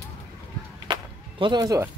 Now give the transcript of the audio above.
Kau tak masuk ah?